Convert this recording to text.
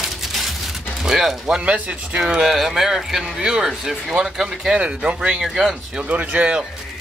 Well, yeah, one message to American viewers. If you want to come to Canada, don't bring your guns. You'll go to jail.